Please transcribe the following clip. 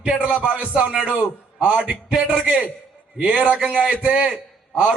డిక్టేటర్లా భావిస్తా ఉన్నాడు. ఆ డిక్టేటర్ కి ఏ రకంగా అయితే ఆ